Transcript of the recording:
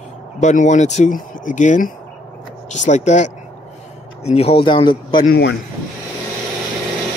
Button 1 and 2 again, just like that. And you hold down the button 1.